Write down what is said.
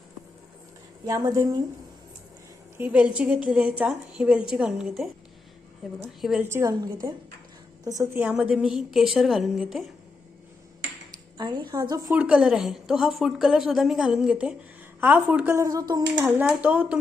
यामध्ये मी ही वेलची घेतलेली आहे चार, ही वेलची घालून घेते. हे बघा, ही वेलची घालून घेते. तसंच यामध्ये मी ही केशर घालून घेते आणि हा जो फूड कलर आहे तो हा फूड कलरसुद्धा मी घालून घेते. हा फूड कलर जो तुम्ही घालणार तो तुम्ही.